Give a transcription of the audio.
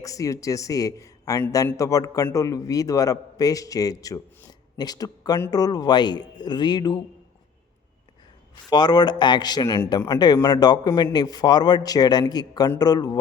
X use చేసి and దానితో పాటు కంట్రోల్ వి ద్వారా పేస్ట్ చేయొచ్చు. Next Control Y, redo forward action అంటాం. అంటే మన డాక్యుమెంట్ని ఫార్వర్డ్ చేయడానికి కంట్రోల్.